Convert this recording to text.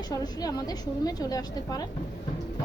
সরাসরি আমাদের শোরুমে চলে আসতে পারেন।